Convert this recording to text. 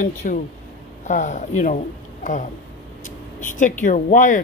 To stick your wire.